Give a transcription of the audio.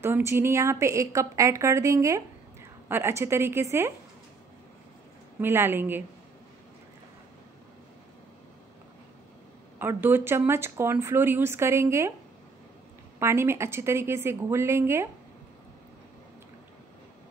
तो हम चीनी यहाँ पे 1 कप ऐड कर देंगे और अच्छे तरीके से मिला लेंगे। और 2 चम्मच कॉर्नफ्लोर यूज़ करेंगे। पानी में अच्छे तरीके से घोल लेंगे।